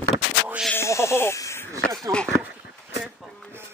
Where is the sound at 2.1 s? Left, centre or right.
Centre.